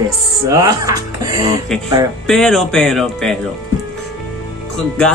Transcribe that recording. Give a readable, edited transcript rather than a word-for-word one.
This. Okay. Pero,